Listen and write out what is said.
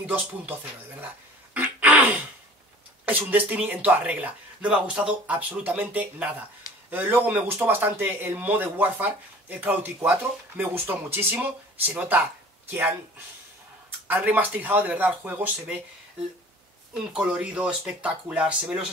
2.0, de verdad. Es un Destiny en toda regla. No me ha gustado absolutamente nada. Luego me gustó bastante el Modern Warfare, el Call of Duty 4, me gustó muchísimo. Se nota que han remasterizado de verdad el juego, se ve un colorido espectacular, se ve los